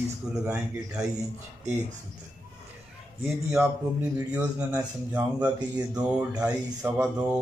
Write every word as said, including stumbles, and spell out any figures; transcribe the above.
इसको लगाएंगे ढाई इंच एक सूतर। ये भी आपको अगली वीडियोस में मैं समझाऊंगा कि ये दो, ढाई, सवा दो।